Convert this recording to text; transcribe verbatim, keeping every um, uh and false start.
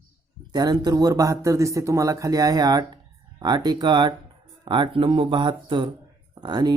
त्यानंतर वर बहात्तर दिसते तुम्हाला, खाली आहे आठ. आठ एका आठ, आठ नंबर बहात्तर आणि.